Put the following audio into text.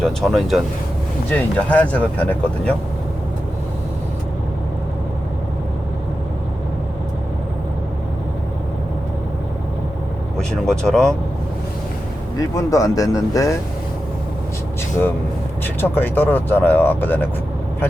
저는 이제 하얀색으로 변했거든요. 보시는 것처럼 1분도 안 됐는데 지금 7천까지 떨어졌잖아요. 아까 전에.